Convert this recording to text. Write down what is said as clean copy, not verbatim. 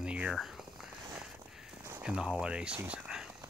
The year in the holiday season.